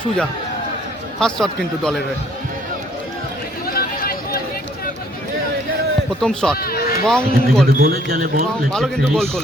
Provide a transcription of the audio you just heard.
সুজা first shot কিন্তু দলের হয়ে প্রথম শট এবং গোল। গোলের জালে বল, ভালো কিন্তু গোল করলো।